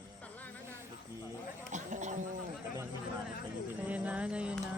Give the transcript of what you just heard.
เมื่อกี้ ได้ขึ้นมา ใจเย็นนะใจเย็นนะ